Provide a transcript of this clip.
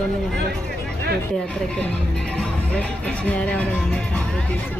അതുകൊണ്ട് ഞങ്ങൾ ബോട്ട് യാത്രയ്ക്കൊന്നും നിന്നില്ല. ഞങ്ങൾ കുറച്ച് നേരം അവിടെ നിന്ന് കണ്ടു. ബീച്ചിൽ.